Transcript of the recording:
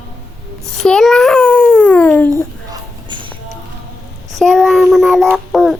Selam. Selamun aleyküm.